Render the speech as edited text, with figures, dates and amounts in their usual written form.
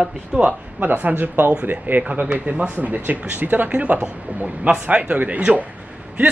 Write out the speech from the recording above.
って人はまだ 30% オフで、掲げてますんで、チェックしていただければと思います。はい、というわけで以上、ヒデ。